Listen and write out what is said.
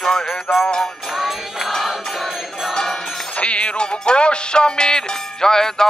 জয় দাও। শ্রীরূপ গোস্বামীর জয় দাও।